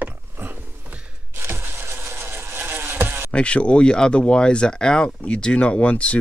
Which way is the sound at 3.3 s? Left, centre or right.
Centre.